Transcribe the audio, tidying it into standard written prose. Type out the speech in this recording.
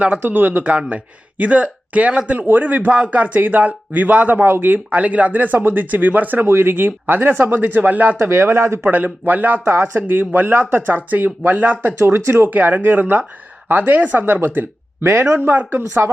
നടത്തുന്നു എന്ന് കാണണേ. ഇത് കേരളത്തിൽ ഒരു വിഭാഗക്കാർ ചെയ്താൽ വിവാദമാവുകയും അല്ലെങ്കിൽ അതിനെ സംബന്ധിച്ച് വിമർശനമുയരുകയും അതിനെ സംബന്ധിച്ച് വല്ലാത്ത വേവലാതിപ്പെടലും വല്ലാത്ത ആശങ്കയും വല്ലാത്ത ചർച്ചയും വല്ലാത്ത ചൊറിച്ചിലുമൊക്കെ അരങ്ങേറുന്ന അതേ സന്ദർഭത്തിൽ മേനോന്മാർക്കും